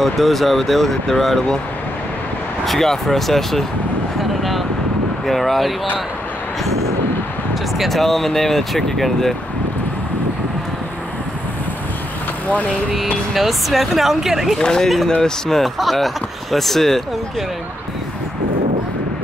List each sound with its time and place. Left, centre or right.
0.0 s speech: centre
2.6 s speech: centre
4.2 s vehicle: centre
5.2 s speech: centre
7.8 s speech: centre
12.9 s speech: centre
14.6 s speech: centre
15.6 s speech: centre